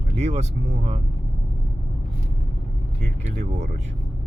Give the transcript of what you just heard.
Ліва смуга, тільки ліворуч.